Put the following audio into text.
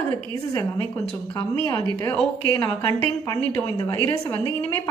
ஆகிற கேசஸ் எல்லாமே கொஞ்சம் கம்மியாகிட்டு, ஓகே நம்ம கண்டெயின் பண்ணிட்டோம், இந்த வைரஸை வந்து இனிமேல்.